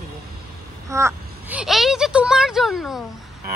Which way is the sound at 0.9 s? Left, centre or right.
Centre.